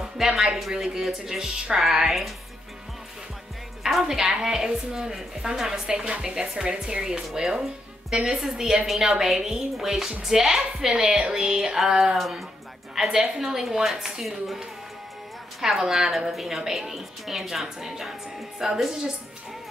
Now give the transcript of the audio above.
That might be really good to just try. I don't think I had eczema, and if I'm not mistaken, I think that's hereditary as well. Then this is the Aveeno Baby, which definitely, I definitely want to have a line of Aveeno Baby and Johnson & Johnson. So this is just